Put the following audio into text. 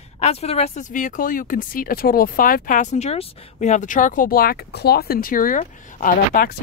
As for the rest of this vehicle, you can seat a total of 5 passengers. We have the charcoal black cloth interior. That back seat